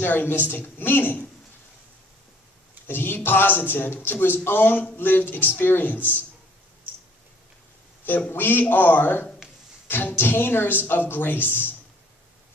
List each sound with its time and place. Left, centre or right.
0.0 s speech: left
2.9 s speech: left
8.3 s speech: left